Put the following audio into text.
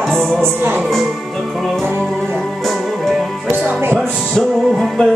His life. The cross. Yeah. We're so amazed. So.